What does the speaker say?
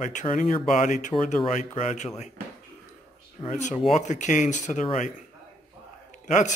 By turning your body toward the right gradually. All right, so walk the canes to the right. That's